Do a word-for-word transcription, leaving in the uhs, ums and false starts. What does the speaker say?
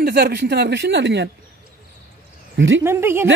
እንደዛ አድርገሽ እንትን አድርገሽ እናልኛል እንዴ? ምን ብዬ ነው?